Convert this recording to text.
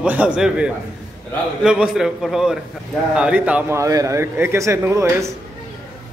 Puedo hacer, bien. Lo muestro, por favor. Ahorita vamos a ver, es que ese nudo es.